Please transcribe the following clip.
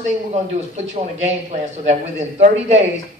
Thing we're going to do is put you on a game plan so that within 30 days,